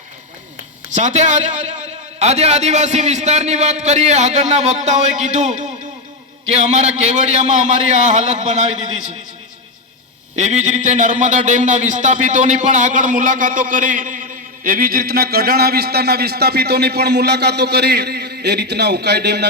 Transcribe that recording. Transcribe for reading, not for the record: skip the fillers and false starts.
સાથે આજે આદિવાસી વિસ્તારની વાત કરીએ, આગળના વક્તાઓએ કીધું કે અમારા કેવડિયામાં અમારી આ હાલત બનાવી દીધી છે. એવી જ રીતે નર્મદા ડેમના વિસ્થાપિતોની પણ આગળ મુલાકાતો કરી, એવી જ રીતના કડાણા વિસ્તારના વિસ્થાપિતોની પણ મુલાકાતો કરી, એ રીતના ઉકાઈ ડેમના.